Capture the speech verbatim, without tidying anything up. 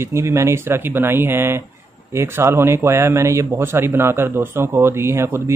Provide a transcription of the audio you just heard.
जितनी भी मैंने इस तरह की बनाई हैं, एक साल होने को आया है, मैंने ये बहुत सारी बनाकर दोस्तों को दी हैं, ख़ुद भी।